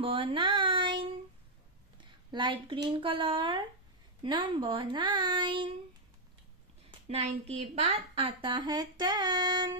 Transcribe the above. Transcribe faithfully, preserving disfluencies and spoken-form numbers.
Nine, light green colour, number nine. Nine के बाद आता है टेन।